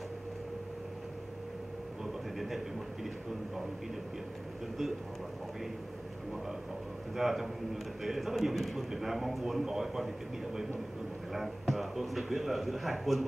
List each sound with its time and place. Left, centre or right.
2.3 s a man's voice: centre
7.2 s a man's voice: centre